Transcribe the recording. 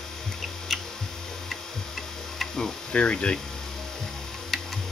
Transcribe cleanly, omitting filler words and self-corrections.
Oh, very deep.